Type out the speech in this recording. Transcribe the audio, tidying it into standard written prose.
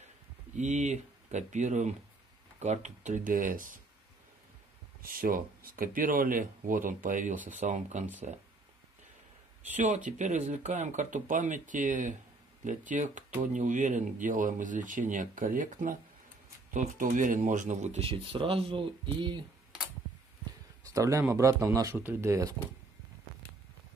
И копируем карту 3DS. Все, скопировали, вот он появился в самом конце. Все, теперь извлекаем карту памяти. Для тех, кто не уверен, делаем извлечение корректно. Тот, кто уверен, можно вытащить сразу и вставляем обратно в нашу 3DS-ку.